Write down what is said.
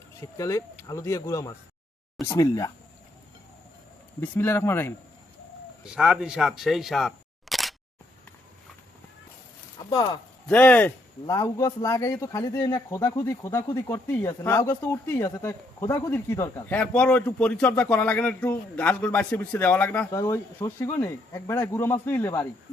শীতকালে আলু দিয়ে গুঁড়া মাছ। বিসমিল্লাহ। বিসমিল্লাহ রহমান রহিম। স্বাদই স্বাদ, সেই স্বাদ। আব্বা, যে লাউ গাছ লাগাই তো খালি দিয়ে না খোদাখুদি খোদাখুদি করতেই আছে, লাউ গাছ তো উঠতেই আছে, তাই খোদাখুদির কি দরকার? এরপরও একটু পরিচর্যা করা লাগে না, একটু ঘাস গোছ বাইসে বিছে দেওয়া লাগে না? তাই ওই শস্যি গনে এক বেড়ায় গুঁড়ো মাছ লইলে বাড়ি।